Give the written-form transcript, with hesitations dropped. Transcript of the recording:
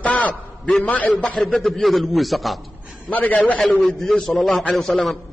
Qaad bimaai lbaxri, badda biyaheeda lagu weyse qaato. Nabigaa waxaa la weydiiyey sala allahu calay wasalam.